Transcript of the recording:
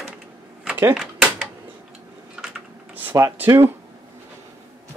Okay. Slot 2.